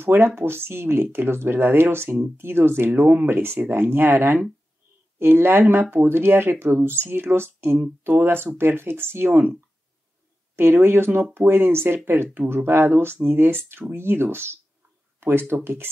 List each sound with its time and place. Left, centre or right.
0.0 s speech: right